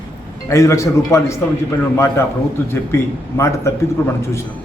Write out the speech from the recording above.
5 లక్షల రూపాయలు ఇస్తామని చెప్పిన మాట ప్రభుత్వం చెప్పి మాట తప్పింది కూడా మనం చూసినాం.